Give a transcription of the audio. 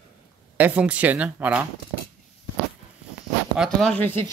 Elle fonctionne, voilà. En attendant, je vais essayer de